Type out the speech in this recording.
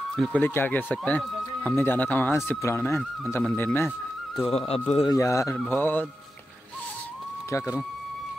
बिल्कुल ही क्या कह सकते हैं, हमने जाना था वहाँ शिवपुराण में, मतलब मंदिर में। तो अब यार बहुत क्या करूँ।